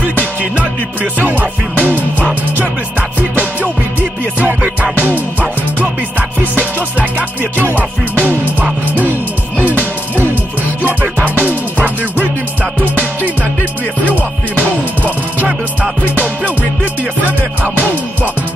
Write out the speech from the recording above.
Kick in the place, you have to move. Treble start fit up you with the bass, you better move. Club is start fi shake just like a quake, you have to move. Move, move, move. You better move. When the rhythm start to kick in at the place, you have to move. Treble start fi thump you with the bass, you better move.